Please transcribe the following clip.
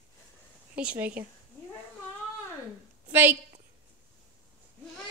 He's faking. You hurt my arm. Fake.